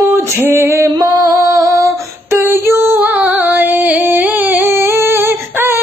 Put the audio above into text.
मुझे मौत यूं आए।